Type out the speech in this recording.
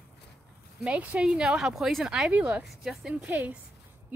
Make sure you know how poison ivy looks, just in case.